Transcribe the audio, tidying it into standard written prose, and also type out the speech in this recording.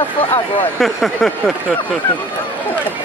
Agora.